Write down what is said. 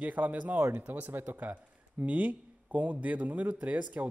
Aquela mesma ordem. Então você vai tocar Mi com o dedo número 3, que é o